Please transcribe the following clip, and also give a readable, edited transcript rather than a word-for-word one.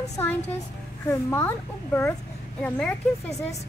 Scientist Hermann Oberth and American physicist